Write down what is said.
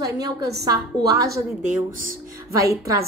Vai me alcançar. O haja de Deus vai trazer.